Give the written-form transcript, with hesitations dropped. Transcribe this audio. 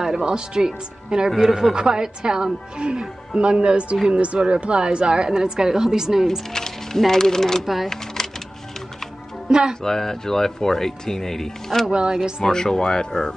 Of all streets in our beautiful quiet town. Among those to whom this order applies are, and then it's got all these names. Maggie the Magpie. July 4, 1880. Oh, well, I guess Marshal Wyatt Earp.